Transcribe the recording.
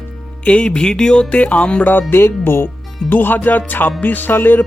এই ভিডিওতে আমরা দেখব 2026 সালের।